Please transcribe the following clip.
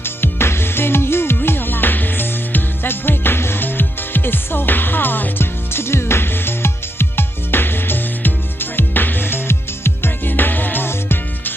Then you realize that breaking up is so hard to do. Breaking up.